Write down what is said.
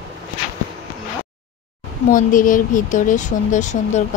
মন্দিরের ভিতরে সুন্দর সুন্দর।